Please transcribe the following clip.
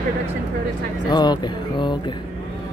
Production prototypes. Oh, okay.